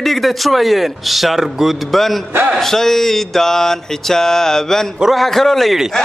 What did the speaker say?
Dhiigdayd shubayeen. Shar gudban, shaydaan xijaaban. War waxaa kaloo la yidhi.